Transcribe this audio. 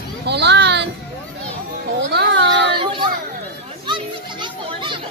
Hold on. Hold on.